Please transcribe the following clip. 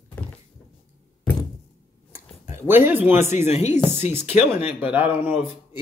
With his one season, he's killing it, but I don't know if